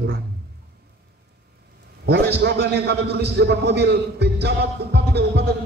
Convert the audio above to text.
Oleh slogan yang kami tulis di depan mobil, pejabat Bupati Kabupaten.